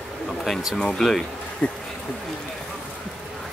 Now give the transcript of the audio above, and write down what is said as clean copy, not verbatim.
I'll paint some more blue.